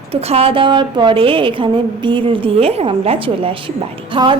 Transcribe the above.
তো খাওয়া দাওয়ার পরে এখানে বিল দিয়ে আমরা চলে আসি বাড়ি। খাওয়া।